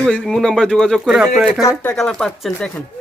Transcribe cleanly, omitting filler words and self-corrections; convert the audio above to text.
Imo number যোগাযোগ করে আপনারা এখানে চারটা কালার পাচ্ছেন, দেখেন।